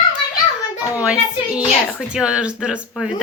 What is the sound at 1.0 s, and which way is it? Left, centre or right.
A child's voice, right.